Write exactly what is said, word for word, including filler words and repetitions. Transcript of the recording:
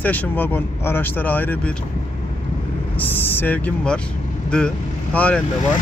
Station wagon araçlara ayrı bir sevgim vardı. Halen de var.